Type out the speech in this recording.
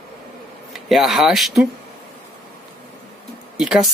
É arrasto e caçamba.